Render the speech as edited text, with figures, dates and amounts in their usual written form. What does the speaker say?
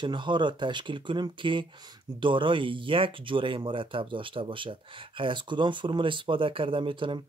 ها را تشکیل کنیم که دارای یک جوره مرتب داشته باشد. خی از کدام فرمول استفاده کرده می‌تونیم؟